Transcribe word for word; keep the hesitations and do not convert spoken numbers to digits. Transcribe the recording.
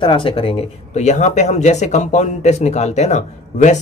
तरह से करेंगे। तो यहाँ पे हम जैसे कंपाउंड इंटरेस्ट निकालते हैं ना, वैसे।